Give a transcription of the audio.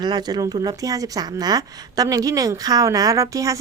เราจะลงทุนรอบที่ 53 นะ ตำแหน่งที่ 1 เข้านะ รอบที่